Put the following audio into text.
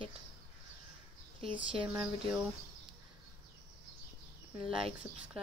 It. Please share my video, like, subscribe.